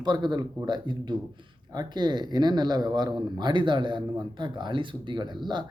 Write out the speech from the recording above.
ಸಂಪರ್ಕದಲ್ಲಿ ಕೂಡ ಇದ್ದು ಆಕೆ ಏನೇನೆಲ್ಲ ವ್ಯವಹಾರವನ್ನು ಮಾಡಿದಾಳೆ ಅನ್ನುವಂಥ ಗಾಳಿ ಸುದ್ದಿಗಳೆಲ್ಲ.